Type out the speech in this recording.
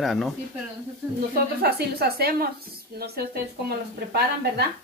¿No? Sí, pero nosotros así los hacemos. No sé ustedes cómo los preparan, ¿verdad?